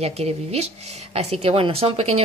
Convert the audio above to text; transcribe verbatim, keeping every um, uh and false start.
quiere vivir. Así que bueno, son pequeños.